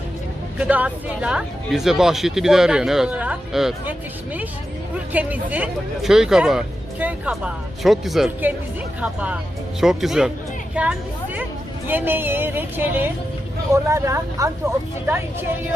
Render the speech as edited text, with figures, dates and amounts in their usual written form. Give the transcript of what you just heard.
Gıdasıyla Bize bahşetti bir değer yani, evet. olarak yetişmiş ülkemizin Köy kabağı. Köy kabağı. Çok güzel. Ülkemizin kabağı. Çok güzel. Kendisi yemeği, reçeli olarak antioksidan içeriyor.